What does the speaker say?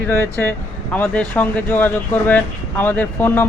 রয়েছে। আমাদের সঙ্গে যোগাযোগ করবেন। আমাদের ফোন।